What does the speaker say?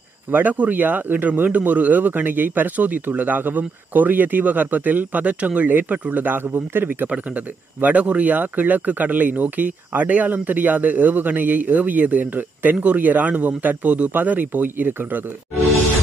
வடகொரியா இன்று மீண்டும் ஒரு ஏவுகணையை பரிசோதித்துள்ளதாகவும் கொரிய தீபகற்பத்தில் பதற்றங்கள் ஏற்பட்டுள்ளதாகவும் தெரிவிக்கப்படுகின்றது. வடகொரியா கிழக்கு கடலை நோக்கி அடையாளம் தெரியாத ஏவுகணையை ஏவியது என்று தென்கொரிய ராணுவம் தற்போது பதறிப்போய் இருக்கின்றது.